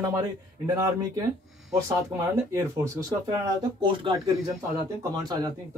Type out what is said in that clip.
हमारे Indian army के हैं और 7 command air force के। उसके बाद फिर आ जाता है कोस्ट गार्ड के रीजन आ जाते हैं, कमांड्स आ जाती हैं।